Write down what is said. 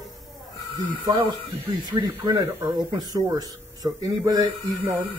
The files to be 3D printed are open source, so anybody that emails